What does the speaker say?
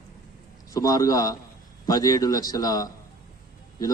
సుమారుగా 17 లక్షల.